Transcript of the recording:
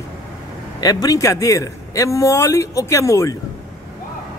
É brincadeira? É mole ou quer molho?